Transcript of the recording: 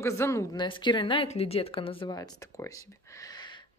Занудная. С Кирой Найтли «Детка» называется, такое себе.